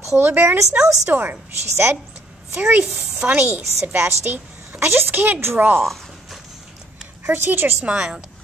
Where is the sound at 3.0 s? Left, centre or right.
Right.